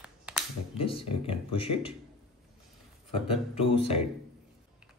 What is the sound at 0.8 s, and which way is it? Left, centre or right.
Speech, left.